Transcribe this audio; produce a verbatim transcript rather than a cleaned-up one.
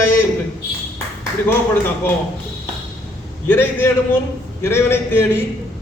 என்று இப்படி கோபப்படுதான் கோபம். இறை தேடும் முன் இறைவனை தேடி.